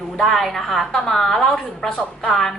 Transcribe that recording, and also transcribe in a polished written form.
ได้นะคะจะมาเล่าถึงประสบการณ์